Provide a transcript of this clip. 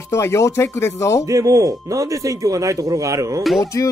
人は要チェックですぞ。でも、なんで選挙がないところがあるん？途中。